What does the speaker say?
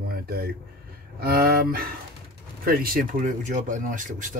Want to do. Fairly simple little job, but a nice little start.